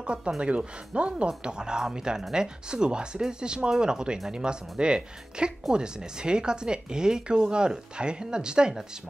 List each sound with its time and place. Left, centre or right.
0.0 s speech: right
1.1 s speech: right